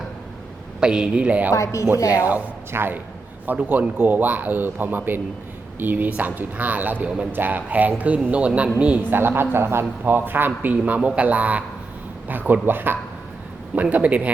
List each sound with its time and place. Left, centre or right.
0.8 s a woman's voice: centre
1.5 s speech: left
2.1 s speech: right
9.0 s speech: right
13.9 s speech: centre